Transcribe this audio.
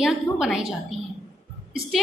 क्यों बनाई जाती हैं? स्टेट।